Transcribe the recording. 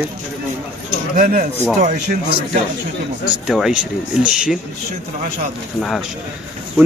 Lbanan 26 duru. 26. Lcin? Lcin 12 duru. 12.